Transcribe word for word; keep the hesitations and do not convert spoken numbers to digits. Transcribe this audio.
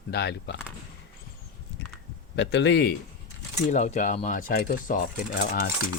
ได้หรือเปล่า แบตเตอรี่ที่เราจะเอามาใช้ทดสอบเป็น แอล อาร์ สี่